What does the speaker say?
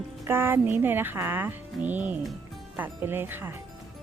ก้านนี้เลยนะคะ นี่ตัดไปเลยค่ะ